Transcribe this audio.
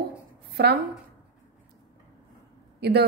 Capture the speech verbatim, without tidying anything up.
From the